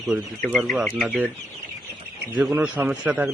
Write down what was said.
করে দিতে পারবো। আপনাদের যে কোনো সমস্যা থাকলে।